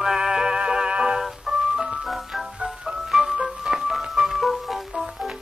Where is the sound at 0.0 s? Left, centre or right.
Centre.